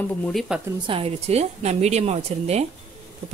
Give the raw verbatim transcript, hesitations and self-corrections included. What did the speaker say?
குழம்பு மூடி பத்து நிமிஷம் ஆயிடுச்சு. நான் மீடியமாக வச்சுருந்தேன். இப்போ.